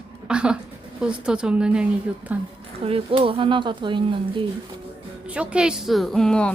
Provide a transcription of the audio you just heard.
포스터 접는 행위 규탄. 그리고 하나가 더 있는데 쇼케이스 응모함.